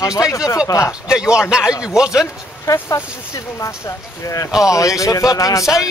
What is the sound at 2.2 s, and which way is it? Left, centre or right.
Speech, left.